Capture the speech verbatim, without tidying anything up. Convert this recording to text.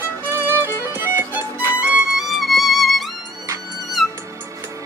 (no speech)